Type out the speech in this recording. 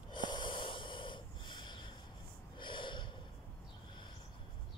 (no speech)